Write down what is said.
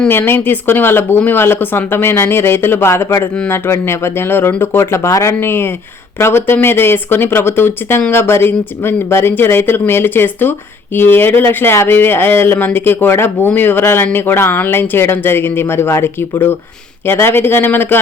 నిర్ణయం తీసుకుని వాళ్ళ భూమి వాళ్లకు సొంతమేనని రైతులు బాధపడుతున్నటువంటి నేపథ్యంలో 2 కోట్ల భారాన్ని ప్రభుత్వం మీద వేసుకొని ప్రభుత్వం ఉచితంగా భరించి రైతులకు మేలు చేస్తూ ఈ 7,50,000 మందికి కూడా భూమి వివరాలన్నీ కూడా ఆన్లైన్ చేయడం జరిగింది. మరి వారికి ఇప్పుడు యథావిధిగానే మనకు.